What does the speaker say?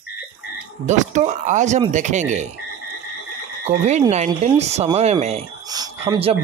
दोस्तों, आज हम देखेंगे कोविड-19 समय में हम जब।